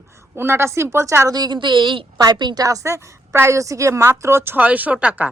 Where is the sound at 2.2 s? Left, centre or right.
Right.